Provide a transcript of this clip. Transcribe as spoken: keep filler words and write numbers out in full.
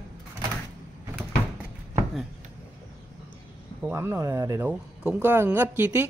Nè. Ấm nó đầy đủ, cũng có ít chi tiết.